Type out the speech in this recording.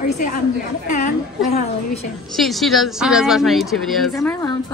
Or you say I'm not a fan. Wait, hold on, let me show you. She does watch my YouTube videos. These are my Loungefly.